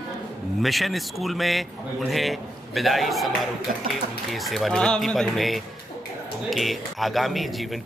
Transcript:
Mission school में उन्हें विदाई समारोह करके उनके सेवानिवृत्ति पर उन्हें उनके आगामी जीवन।